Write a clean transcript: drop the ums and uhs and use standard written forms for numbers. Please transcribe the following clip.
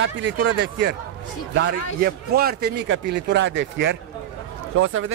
Pilitură de fier, dar e foarte mică pilitura de fier. Și o să vedem.